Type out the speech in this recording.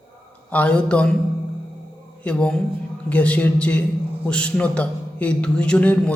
আয়তন এবং গ্যাসের যে উষ্ণতা, এই দুইজনের।